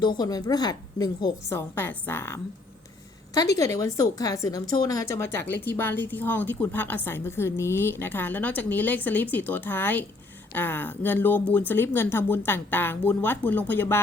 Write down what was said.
ดวงคนวันพฤหัส 16283 ท่านที่เกิดในวันศุกร์ค่ะสื่อนำโชคนะคะจะมาจากเลขที่บ้านเลขที่ห้องที่คุณพักอาศัยเมื่อคืนนี้นะคะ และนอกจากนี้เลขสลิป4ตัวท้าย เงินรวมบุญสลิปเงินทำบุญต่างๆ บุญวัดบุญโรงพยาบาล